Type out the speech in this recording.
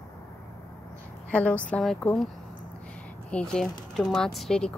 Hello, আসসালামু আলাইকুম। এই যে একটু মাছ রেডি।